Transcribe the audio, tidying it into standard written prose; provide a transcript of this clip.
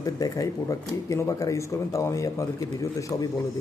দেখাই প্রোডাক্টটি কেন বা কারা ইউজ করবেন, তাও আমি আপনাদেরকে ভিডিওতে সবই বলে দেব।